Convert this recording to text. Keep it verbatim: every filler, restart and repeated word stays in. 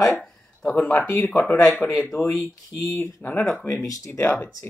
হয়, তখন মাটির কটোরায় করে দই, ক্ষীর, নানা রকমের মিষ্টি দেওয়া হয়েছে।